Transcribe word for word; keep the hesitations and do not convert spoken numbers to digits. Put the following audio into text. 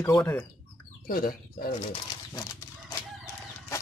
គ្រូអត់ធ្វើ ធ្វើទៅស្អែកលើ។